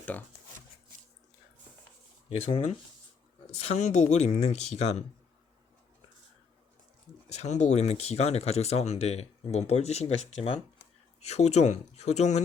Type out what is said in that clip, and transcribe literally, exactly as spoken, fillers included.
예송은 상복을 입는 기간, 상복을 입는 기간을 가지고 싸웠는데 뭔 뻘짓인가 싶지만 효종, 효종은.